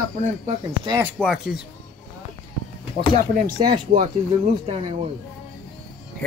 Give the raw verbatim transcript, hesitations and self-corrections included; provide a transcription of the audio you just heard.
Out for them fucking Sasquatches. Watch out for them Sasquatches. They're loose down that way.